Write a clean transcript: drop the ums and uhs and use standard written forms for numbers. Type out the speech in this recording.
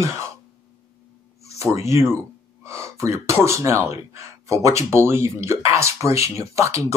For you, for your personality, for what you believe in, your aspiration, your fucking goal.